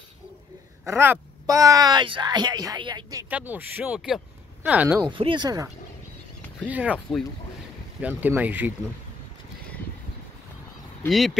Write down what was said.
Rapaz, ai, ai, ai, ai, deitado no chão aqui, ó. Ah, não, Freeza já. Freeza já foi, viu? Já não tem mais jeito, não. E